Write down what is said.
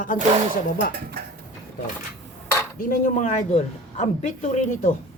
Kanto niyo sa baba. Ito. Tingnan nyo mga idol, ang victory nito.